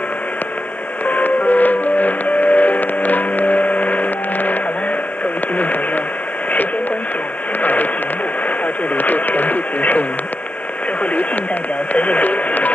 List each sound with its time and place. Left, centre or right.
1.0 s music: left
5.6 s radio: left
7.6 s radio: left
11.9 s radio: left